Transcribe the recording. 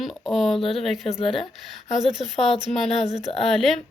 Oğulları ve kızları Hazreti Fatıma ile Hazreti Ali.